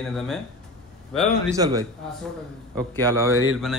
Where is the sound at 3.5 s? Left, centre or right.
Centre.